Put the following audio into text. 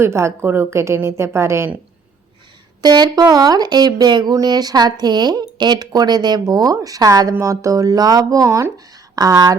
দুই ভাগ করেও কেটে নিতে পারেন। তো এরপর এই বেগুনের সাথে এড করে দেব স্বাদ মতো লবণ আর